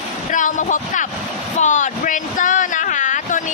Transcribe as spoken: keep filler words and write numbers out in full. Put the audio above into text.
เรามาพบกับ Ford Ranger นะคะ ตัวนี้